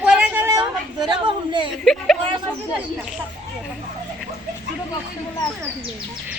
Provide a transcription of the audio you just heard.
পরে গেলে ধরে বহু।